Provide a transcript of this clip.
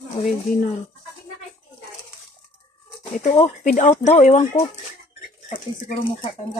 Original. Ito oh, fade out daw. Ewan ko. Pati siguro mukha tanggal.